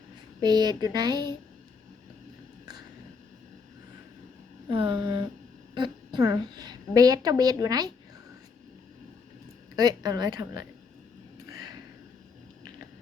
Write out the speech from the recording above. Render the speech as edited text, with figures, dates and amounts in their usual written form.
เบสอยู่ไหน เบสเจ้าเบสอยู่ไหน เอ้ยอะไรทำอะไร